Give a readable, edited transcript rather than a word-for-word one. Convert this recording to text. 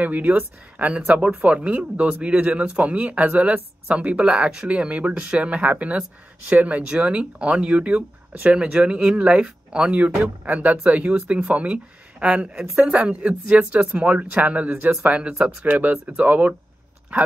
Videos, and it's about for me, those video journals for me, as well as some people I actually am able to share my happiness, share my journey on YouTube, share my journey in life on YouTube, and that's a huge thing for me. And since it's just a small channel, it's just 500 subscribers, it's about